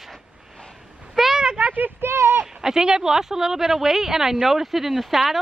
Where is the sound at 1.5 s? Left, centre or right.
Right.